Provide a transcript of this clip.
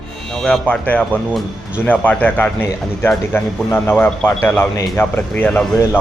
नव्या पाट्या बनवून जुन्या पाट्या काढणे आणि त्या ठिकाणी पुन्हा नव्या पाट्या लावणे ह्या प्रक्रियेला वेळ लागतो.